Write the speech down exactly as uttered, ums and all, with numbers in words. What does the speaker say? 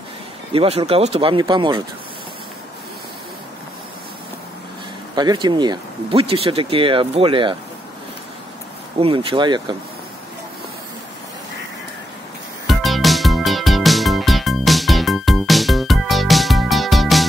И ваше руководство вам не поможет. Поверьте мне, будьте все-таки более умным человеком.